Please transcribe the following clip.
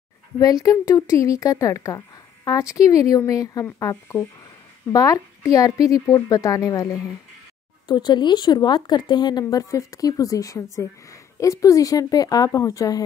Welcome to TV का तड़का। आज की वीडियो में हम आपको bark TRP report बताने वाले हैं। तो चलिए शुरुआत करते हैं नंबर 5 की पोजीशन से। इस पोजीशन पे आ पहुंचा है।